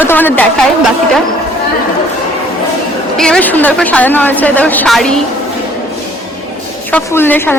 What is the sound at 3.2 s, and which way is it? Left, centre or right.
A woman's voice, centre.